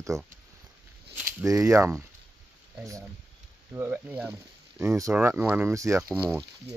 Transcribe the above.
The yam. Yam. Rotten yam. So rotten one mi see a come out. Yeah.